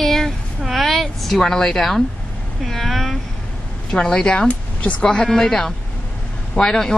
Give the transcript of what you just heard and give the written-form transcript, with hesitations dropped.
Yeah, what? Do you want to lay down? No. Do you want to lay down? Just go ahead and lay down. Why don't you